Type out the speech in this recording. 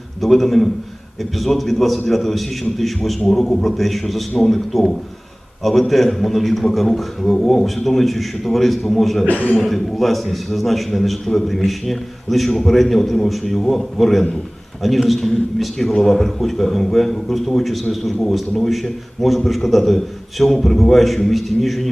Доведеним епізод від 29 січня 2008 року про те, що засновник ТОВ АВТ «Моноліт» Макарук ВО, усвідомлюючи, що товариство може отримати у власність зазначене нежитлове приміщення, лише попередньо отримавши його в оренду, а Ніжинський міський голова Приходько МВ, використовуючи своє службове становище, може перешкоджати цьому, перебуваючи в місті Ніжині.